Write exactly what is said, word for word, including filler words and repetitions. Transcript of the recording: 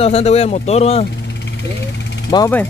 Bastante voy al motor, va. Sí. Vamos, ve.